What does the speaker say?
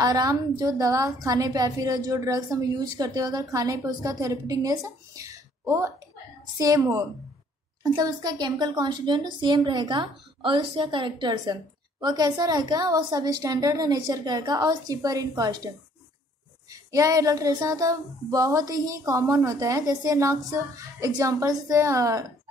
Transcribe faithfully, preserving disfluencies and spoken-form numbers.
आराम जो दवा खाने पे या फिर जो ड्रग्स हम यूज करते हो, अगर खाने पे उसका थेरेप्यूटिकनेस वो सेम हो, मतलब उसका chemical constituent same रहेगा और उसका करेक्टर्स वो कैसा रहेगा, वो सब स्टैंडर्ड नेचर का रहेगा और cheaper in cost. यह एडल्ट्रेशन तो बहुत ही कॉमन होता है। जैसे नक्स एग्जांपल्स।